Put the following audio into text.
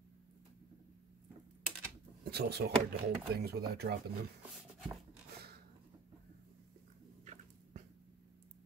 It's also hard to hold things without dropping them.